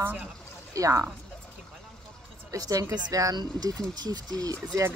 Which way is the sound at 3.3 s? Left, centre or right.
Right.